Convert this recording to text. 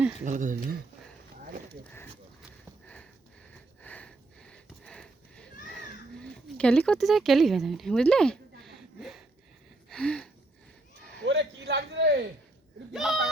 ভালো করে ধরবি, হ্যাঁ? ক্যালি করতে যায়, ক্যালি হয়ে যাবে না, বুঝলে? ওরে কি লাগছে রে?